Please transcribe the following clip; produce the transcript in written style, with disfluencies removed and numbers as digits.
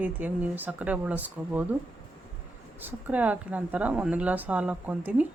ರೀತಿಯಾಗಿ ನೀವು ಸಕ್ಕರೆ ಬಳಸ್ಕೋಬೋದು. ಸಕ್ಕರೆ ಹಾಕಿದ ನಂತರ ಒಂದು ಗ್ಲಾಸ್ ಹಾಲು ಹಾಕ್ಕೊತೀನಿ.